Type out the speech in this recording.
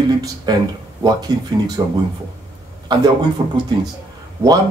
Phillips and Joaquin Phoenix were going for. And they were going for two things. One